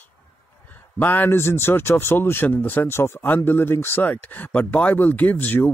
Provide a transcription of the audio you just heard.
Man is in search of solution in the sense of unbelieving sect, but Bible gives you